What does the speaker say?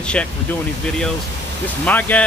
Check for doing these videos. This is my gas.